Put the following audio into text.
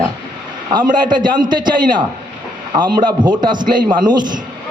আমরা এটা জানতে চাই না। আমরা ভোট আসলেই মানুষ।